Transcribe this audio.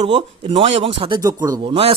করবো? 9 এবং 7-এর যোগ করে দেবো। 9।